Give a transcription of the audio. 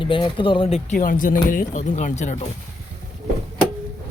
Back തുറന്ന് dicky കാണിച്ചിട്ടുണ്ടെങ്കിൽ അതും കാണിച്ചു തരാം കേട്ടോ.